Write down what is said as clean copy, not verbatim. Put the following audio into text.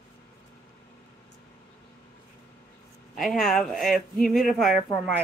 I have a humidifier for my